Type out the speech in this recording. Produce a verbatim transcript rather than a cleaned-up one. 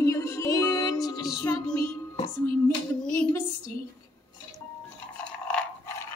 You're here to distract me, so I make a big mistake.